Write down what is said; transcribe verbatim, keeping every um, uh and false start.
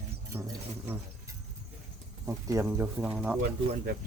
อืมอืมอืมยังเตรียมอยู่พี่น้องเนาะ ด่วนด่วนแบบ